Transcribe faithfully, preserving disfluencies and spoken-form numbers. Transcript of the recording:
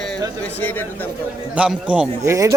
বেশি, এটা একটু দাম কম। দাম কম। এটা।